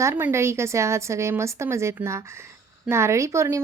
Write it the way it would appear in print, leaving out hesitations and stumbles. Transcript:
नमस्कार मंडळी, कसे आहात सगळे? मस्त मजेत ना? नारळी पौर्णिमा.